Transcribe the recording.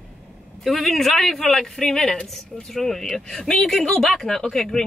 We've been driving for like 3 minutes. What's wrong with you? I mean, you can go back now. Okay, green.